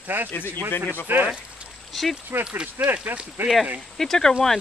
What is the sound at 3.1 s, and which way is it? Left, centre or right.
Speech, right.